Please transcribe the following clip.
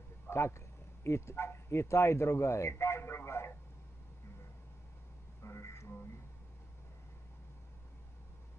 Как и та, и другая. Да. Хорошо.